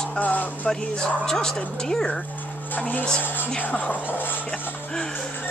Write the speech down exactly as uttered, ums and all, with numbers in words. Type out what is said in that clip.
Uh, but he's just a dear. I mean, he's, you know, yeah.